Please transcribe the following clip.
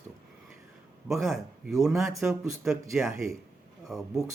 बघा, योनाचं पुस्तक जे आहे, बुक्स.